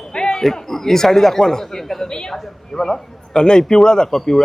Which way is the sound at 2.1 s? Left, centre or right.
Centre.